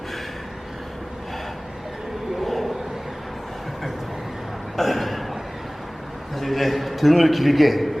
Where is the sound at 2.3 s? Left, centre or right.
Centre.